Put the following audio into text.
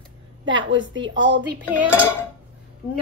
That was the Aldi pan.